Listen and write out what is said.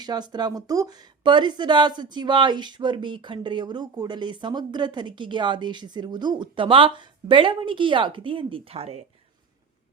ಶಾಸ್ತ್ರ ಮತ್ತು ಪರಿಸರ ಸಚಿವ ಈಶ್ವರ್ ಬಿ ಖಂಡ್ರೆಯವರು ಕೂಡಲೇ ಸಮಗ್ರ ತನಿಖೆಗೆ ಆದೇಶಿಸಿರುವುದು ಉತ್ತಮ ಬೆಳವಣಿಗೆಯಾಗಿದೆ ಎಂದಿದ್ದಾರೆ.